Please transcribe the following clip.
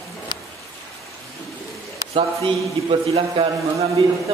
Saksi dipersilahkan mengambil.